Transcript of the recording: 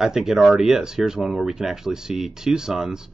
I think it already is. Here's one where we can actually see two suns.